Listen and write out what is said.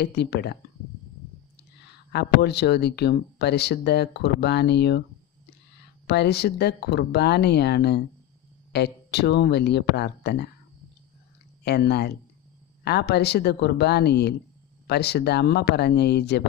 എത്തിപ്പെടാം. അപ്പോൾ ചോദിക്കും, പരിശുദ്ധ കുർബാനയോ? പരിശുദ്ധ കുർബാനയാണ് ഏറ്റവും വലിയ പ്രാർത്ഥന. എന്നാൽ ആ പരിശുദ്ധ കുർബാനയിൽ പരിശുദ്ധ അമ്മ പറഞ്ഞ ഈ ജപ